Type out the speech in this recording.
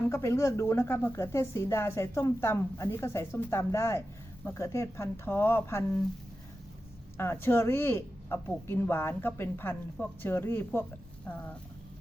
ก็ไปเลือกดูนะคะมะเขือเทศสีดาใส่ส้มตำอันนี้ก็ใส่ส้มตำได้มะเขือเทศพันธุ์ท้อพันธุ์ เชอรี่เอาปลูกกินหวานก็เป็นพันธุ์พวกเชอรี่พวก